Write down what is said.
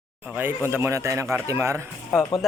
Okay, punta muna tayo ng Cartimar. Oh, punta.